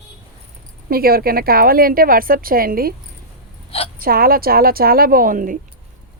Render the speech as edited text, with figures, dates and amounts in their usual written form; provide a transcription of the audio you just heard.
మీకు ఎవరికైనా కావాలి అంటే వాట్సాప్ చేయండి. చాలా చాలా చాలా బాగుంది.